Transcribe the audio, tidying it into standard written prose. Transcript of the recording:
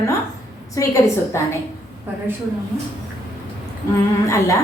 ಸ್ವೀಕರಿಸುತ್ತಾನೆ. ಪರಶುರಾಮ. ಅಲ್ಲ.